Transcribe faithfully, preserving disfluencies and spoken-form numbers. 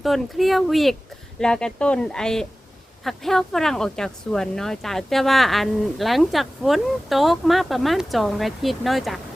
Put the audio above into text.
ต้นเคลียวิก แล้วก็ต้นไอ ผักแพรวฝรั่งออกจากสวนเนาะจ้ะแต่ว่าอันหลังจากฝนตกมาประมาณสองอาทิตย์เนาะจ้ะ